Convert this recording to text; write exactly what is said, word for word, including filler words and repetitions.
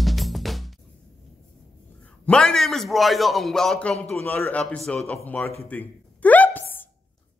My name is Royal and welcome to another episode of Marketing Tips.